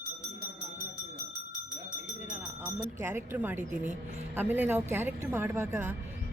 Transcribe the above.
ನಾನು ಅಮ್ಮನ ಕ್ಯಾರೆಕ್ಟ್ರ್ ಮಾಡಿದ್ದೀನಿ. ಆಮೇಲೆ ನಾವು ಕ್ಯಾರೆಕ್ಟ್ರ್ ಮಾಡುವಾಗ.